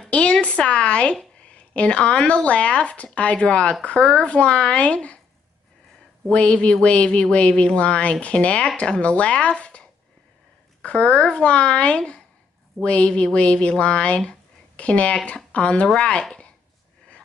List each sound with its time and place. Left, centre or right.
0.1 s a woman's voice: left
6.2 s speech: left